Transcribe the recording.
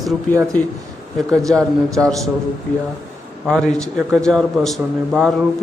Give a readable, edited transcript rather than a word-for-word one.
રૂપિયાથી 1400 રૂપિયા. હારીજ 1212 રૂપિયા.